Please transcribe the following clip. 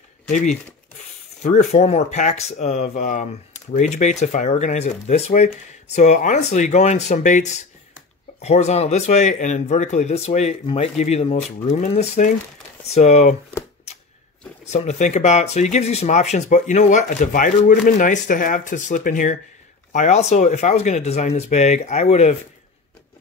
Maybe 3 or 4 more packs of Rage Baits if I organize it this way. So honestly, going some baits horizontal this way and then vertically this way might give you the most room in this thing. So something to think about. So it gives you some options, but you know what? A divider would have been nice to have to slip in here. I also, if I was going to design this bag, I would have